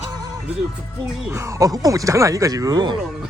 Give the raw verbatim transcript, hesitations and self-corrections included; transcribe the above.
근데 지금 국뽕이 아, 흑봉 지금 장난 아니니까 지금. 올라오는.